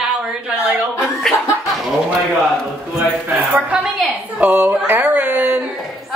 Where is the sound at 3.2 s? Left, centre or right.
Centre.